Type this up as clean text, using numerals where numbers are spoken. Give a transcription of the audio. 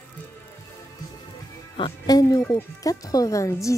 À 1,99